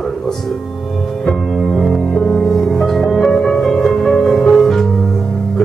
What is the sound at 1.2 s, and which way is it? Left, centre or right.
Music, centre.